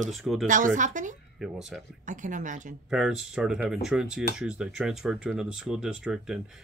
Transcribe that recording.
School district. That was happening? It was happening. I can imagine. Parents started having truancy issues. They transferred to another school district, and